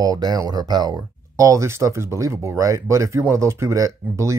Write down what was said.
Down with her power. All this stuff is believable, right? But if you're one of those people that believe